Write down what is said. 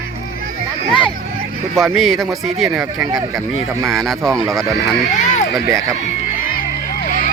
นะครับฟุตบอลมีทั้งหมด4ทีมนะครับแข่งกันมีธรรมาหน้าท่องแล้วก็ดอนหันบันแบกครับ